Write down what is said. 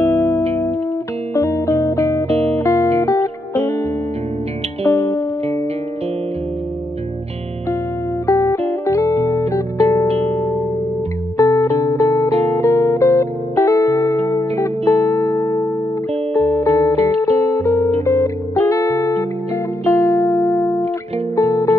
(no speech)